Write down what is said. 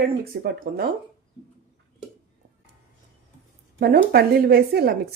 Mixie పట్టుకుందాం. మనం పల్లీలు వేసి ఇలా మిక్సీ.